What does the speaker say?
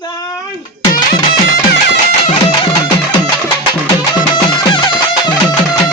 தான்.